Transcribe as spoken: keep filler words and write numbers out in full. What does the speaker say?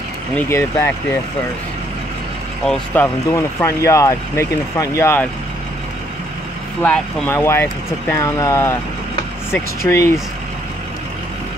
Let me get it back there first. All the stuff. I'm doing the front yard, making the front yard flat for my wife. I took down uh, six trees.